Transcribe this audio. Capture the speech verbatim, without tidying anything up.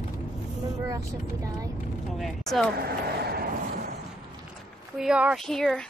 Remember us if we die. Okay. So, we are here.